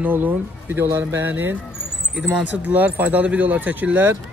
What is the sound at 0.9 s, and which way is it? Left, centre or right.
Speech, right.